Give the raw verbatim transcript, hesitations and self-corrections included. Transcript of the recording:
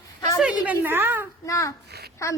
কিছুই দিবেন না? না। আমি।